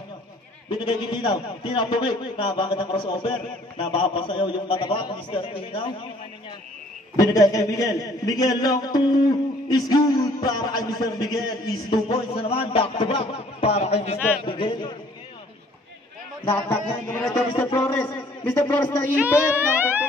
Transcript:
Binigay kay Tinaw. Tinaw tumik. Nabakit ang crossover. Napapasayaw yung katabak, Mr. Tinaw. Binigay kay Miguel. Miguel long two is good para kay Mr. Miguel. Is 2 points na naman. Back to back para kay Mr. Miguel. Natak niya yung ito, Mr. Flores. Mr. Flores na ipit.